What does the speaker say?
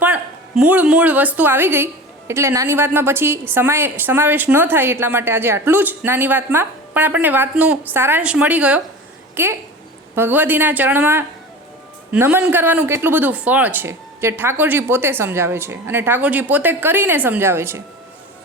પણ મૂળ મૂળ વસ્તુ આવી ગઈ એટલે નાની વાતમાં પછી સમાવેશ ન થાય એટલા માટે આજે આટલું જ નાની વાતમાં પણ આપણને વાતનું સારાંશ મળી ગયો કે ભગવતીના ચરણમાં નમન કરવાનું કેટલું બધું ફળ છે, જે ઠાકોરજી પોતે સમજાવે છે અને ઠાકોરજી પોતે કરીને સમજાવે છે.